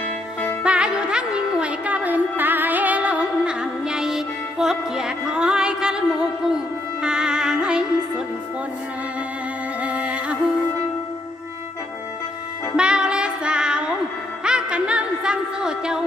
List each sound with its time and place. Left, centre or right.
0.6 s music: centre
9.8 s music: centre
12.7 s music: centre